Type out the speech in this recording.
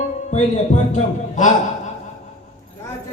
पहिले प्रथम। हा।